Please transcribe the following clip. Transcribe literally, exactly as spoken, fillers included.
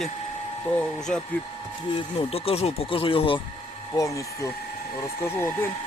То вже пі- пі- ну, докажу, покажу його повністю. Розкажу один.